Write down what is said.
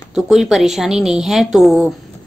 तो कोई परेशानी नहीं है। तो।